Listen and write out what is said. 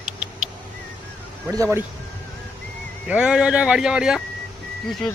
বাড়ি যা, বাড়ি যা, যা, যা, বাড়ি যা, বাড়ি যা।